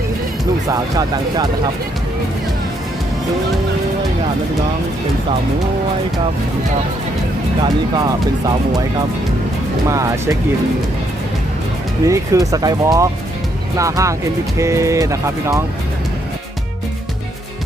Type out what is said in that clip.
ลูกสาวชาติต่างชาตินะครับ สวยงามนะพี่น้องเป็นสาวมวยครับนี่ครับ ด้านนี้ก็เป็นสาวมวยครับ มาเช็คอิน นี่คือสกายวอล์กหน้าห้าง MBK นะครับพี่น้อง